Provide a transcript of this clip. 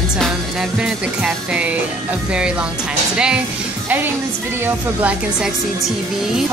And I've been at the cafe a very long time today, editing this video for Black and Sexy TV.